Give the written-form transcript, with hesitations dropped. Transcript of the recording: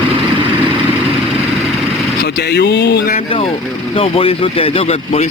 เข้าใจอยู่ งานเจ้า เจ้าบริสุทธิ์ใจ เจ้าก็บริ